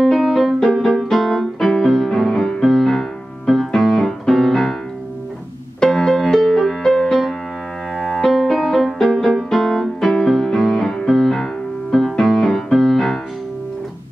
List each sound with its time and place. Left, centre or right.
0.0 s music: centre
5.8 s music: centre